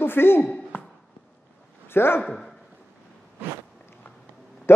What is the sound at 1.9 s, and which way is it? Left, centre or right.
Speech, left.